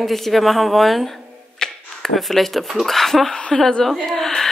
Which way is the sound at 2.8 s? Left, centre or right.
Centre.